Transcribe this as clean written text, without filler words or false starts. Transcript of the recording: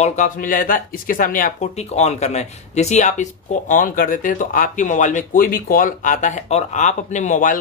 Call का option मिल जाता है, इसके सामने आपको टिक ऑन करना है। जैसे ही आप इसको ऑन कर देते हैं तो आपके मोबाइल में कोई भी कॉल आता है और आप अपने मोबाइल